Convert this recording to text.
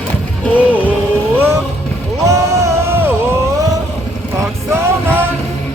오오오 박성한.